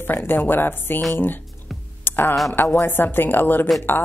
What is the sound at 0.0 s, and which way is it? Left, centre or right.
Speech, left.